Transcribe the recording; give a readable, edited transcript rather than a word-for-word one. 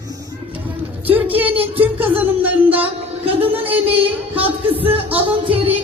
Türkiye'nin tüm kazanımlarında kadının emeği, katkısı, alın teri,